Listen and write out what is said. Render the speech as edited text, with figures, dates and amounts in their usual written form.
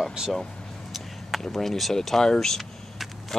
So get a brand new set of tires.